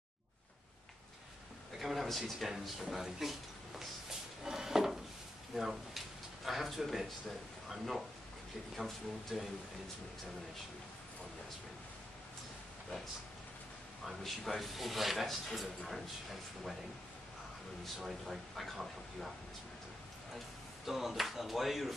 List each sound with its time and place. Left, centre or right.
1.8 s a man's voice: centre
4.5 s a sound: centre
5.6 s a man's voice: centre
14.0 s a man's voice: centre
17.9 s a man's voice: centre
20.3 s speech: centre